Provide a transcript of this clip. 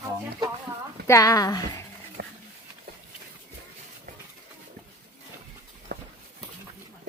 ของ จ้า